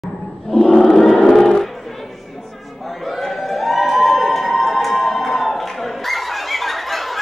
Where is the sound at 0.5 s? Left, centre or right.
Centre.